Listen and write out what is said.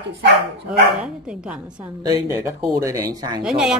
Chị sàng. Ừ đấy, thỉnh thoảng sàng. Đây anh để cắt khô đây để anh sàng. Đấy, nhà em.